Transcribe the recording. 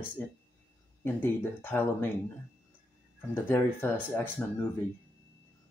Is indeed Tyler Mane from the very first X-Men movie.